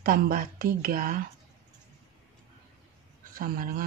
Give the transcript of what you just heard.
Tambah 3 sama dengan